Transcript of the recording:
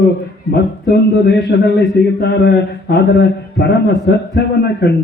ಮತ್ತೊಂದು ದೇಶದಲ್ಲಿ ಸಿಗುತ್ತಾರೆ. ಆದರೆ ಪರಮ ಸತ್ಯವನ್ನ ಕಂಡು.